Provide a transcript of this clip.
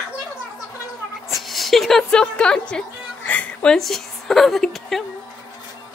She got self-conscious when she saw the camera.